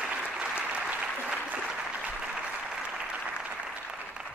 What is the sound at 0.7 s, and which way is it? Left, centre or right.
Applause, right.